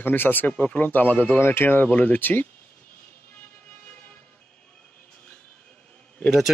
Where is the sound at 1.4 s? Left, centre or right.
Left.